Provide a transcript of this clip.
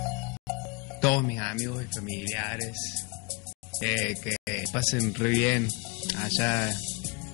Todos mis amigos y familiares, que pasen re bien allá.